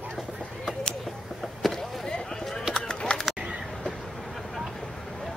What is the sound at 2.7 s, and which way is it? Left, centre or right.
Run, left.